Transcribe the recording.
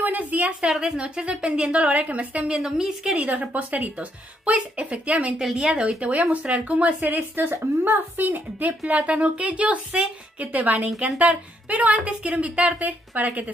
Buenos días, tardes, noches, dependiendo la hora que me estén viendo, mis queridos reposteritos. Pues efectivamente el día de hoy te voy a mostrar cómo hacer estos muffins de plátano que yo sé que te van a encantar. Pero antes quiero invitarte para que te